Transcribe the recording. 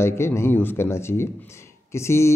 के नहीं यूज़ करना चाहिए। किसी।